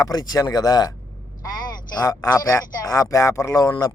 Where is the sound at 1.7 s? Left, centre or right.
Left.